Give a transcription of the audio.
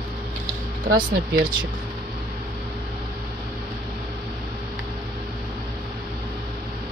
Красный перчик.